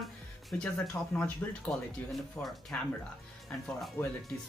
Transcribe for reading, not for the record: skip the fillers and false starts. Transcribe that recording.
Which has a top-notch build quality even for a camera and for a OLED display.